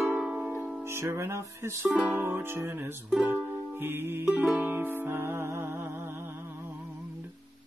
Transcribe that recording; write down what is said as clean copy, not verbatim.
Sure enough, his fortune is what he found.